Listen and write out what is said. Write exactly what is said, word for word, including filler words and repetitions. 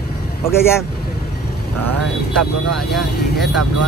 Ok cho em. Đấy, tầm luôn các bạn nhá, nhìn hết tầm luôn.